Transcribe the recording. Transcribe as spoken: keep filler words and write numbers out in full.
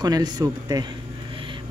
Con el subte.